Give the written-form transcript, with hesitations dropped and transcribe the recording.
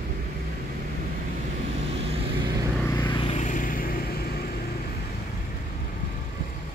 (no speech)